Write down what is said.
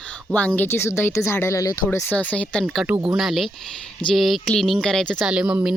वांग्याची सुद्धा इथं झाडं लावले. थोडंसं असं हे तणकाट उगवून आले, जे क्लिनिंग करायचं चालू आहे मम्मी.